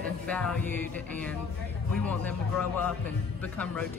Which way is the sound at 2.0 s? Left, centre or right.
Centre.